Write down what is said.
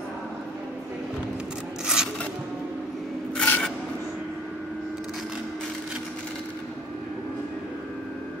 (no speech)